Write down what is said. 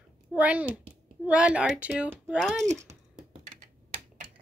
Run! Run, R2! Run!